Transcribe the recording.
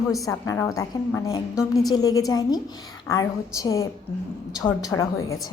হয়েছে আপনারাও দেখেন, মানে একদম নিচে লেগে যায়নি আর হচ্ছে ঝরঝরা হয়ে গেছে।